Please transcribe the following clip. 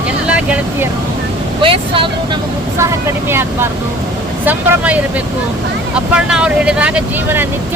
ಎಲ್ಲ ಗೆಳತಿಯರು, ವಯಸ್ಸಾದರೂ ನಮಗೆ ಉತ್ಸಾಹ ಕಡಿಮೆ ಆಗಬಾರ್ದು, ಸಂಭ್ರಮ ಇರಬೇಕು. ಅಪ್ಪಣ್ಣ ಅವ್ರು ಹೇಳಿದಾಗ ಜೀವನ ನಿತ್ಯ.